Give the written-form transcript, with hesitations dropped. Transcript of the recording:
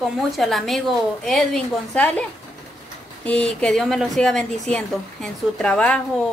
Mucho al amigo Edwin González y que Dios me lo siga bendiciendo en su trabajo.